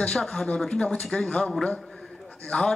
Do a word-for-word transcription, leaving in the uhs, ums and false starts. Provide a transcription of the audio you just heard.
Nshaka ahantu babyinira muri Kigali nkabura.